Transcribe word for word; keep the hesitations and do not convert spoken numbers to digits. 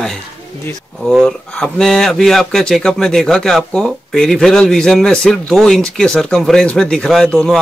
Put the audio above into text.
है। जी। और आपने अभी आपके चेकअप में देखा कि आपको पेरिफेरल विजन में सिर्फ दो इंच के सरकमफ्रेंस में दिख रहा है दोनों।